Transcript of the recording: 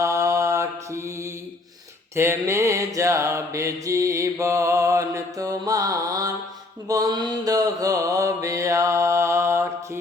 আখি। থেমে যাবে জীবন তোমার, বন্ধ হবে আখি।